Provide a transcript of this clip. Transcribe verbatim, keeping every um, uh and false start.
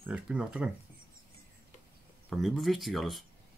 Ja, ich bin noch drin. Bei mir bewegt sich alles.